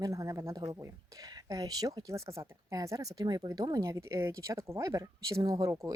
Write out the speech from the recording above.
Мирного неба над головою. Що хотіла сказати? Зараз отримаю повідомлення від дівчаток у Viber ще з минулого року.